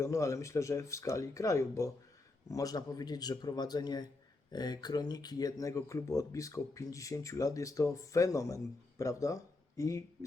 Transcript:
Ale myślę, że w skali kraju, bo można powiedzieć, że prowadzenie kroniki jednego klubu od blisko 50 lat jest to fenomen, prawda? I